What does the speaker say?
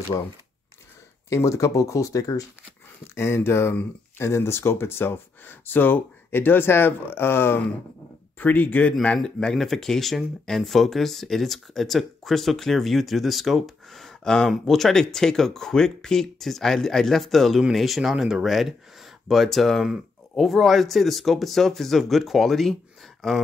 As well. Came with a couple of cool stickers, and then the scope itself. So it does have pretty good magnification and focus. It's a crystal clear view through the scope. We'll try to take a quick peek. I left the illumination on in the red, but overall, I'd say the scope itself is of good quality.